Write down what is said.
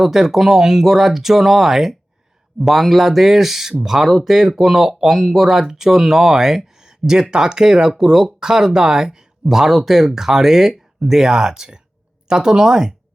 ভারতের কোনো অঙ্গরাজ্য নয়, বাংলাদেশ ভারতের কোনো অঙ্গরাজ্য নয় যে তাকে রক্ষার দায় ভারতের ঘাড়ে দেয়া আছে, তা তো নয়।